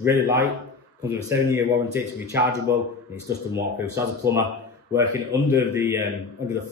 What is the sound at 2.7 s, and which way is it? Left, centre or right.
Speech, centre.